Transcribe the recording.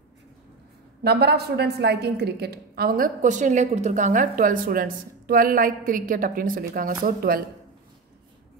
Number of students liking cricket, அவங்க கொஸ்டின்லேயே கொடுத்துருக்காங்க 12 students, 12 like cricket அப்படின்னு சொல்லியிருக்காங்க. ஸோ 12.